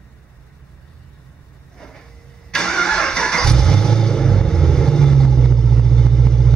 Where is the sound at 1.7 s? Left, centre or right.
Centre.